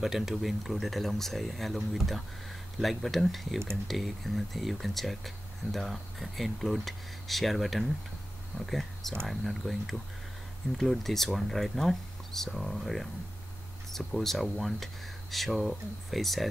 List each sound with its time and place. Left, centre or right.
0.0 s speech: centre